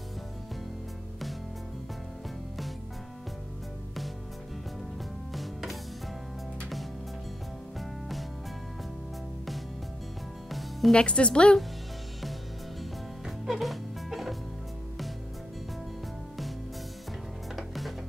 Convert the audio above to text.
Next is blue.